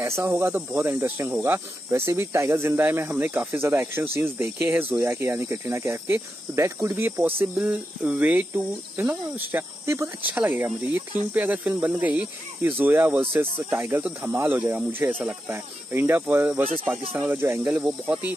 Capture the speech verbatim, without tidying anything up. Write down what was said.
ऐसा होगा तो बहुत इंटरेस्टिंग होगा। वैसे भी टाइगर जिंदा है में हमने काफी ज्यादा एक्शन सीन्स देखे हैं जोया के यानी कैटरीना कैफ के, तो that could be a possible way to you know, ये बहुत अच्छा लगेगा मुझे। ये थीम पे अगर फिल्म बन गई कि जोया वर्सेस टाइगर तो धमाल हो जाएगा, मुझे ऐसा लगता है। इंडिया वर्सेस पाकिस्तान वाला जो एंगल है वो बहुत ही।